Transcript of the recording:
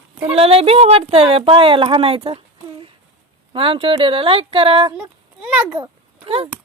तुला लय बिहा वाटतंय रे पायाला हाणायचं. मग आमच्या व्हिडिओला लाईक करा. नग.